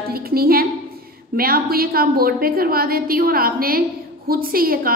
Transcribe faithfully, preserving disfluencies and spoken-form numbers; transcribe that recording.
लिखनी है। मैं आपको ये काम बोर्ड पे करवा देती हूँ और आपने खुद से ये काम।